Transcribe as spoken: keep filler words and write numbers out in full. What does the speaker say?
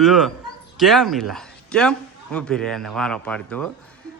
લો, કેમ ઈલા, કેમ ઊભી રહે? એને વારો પાડતો.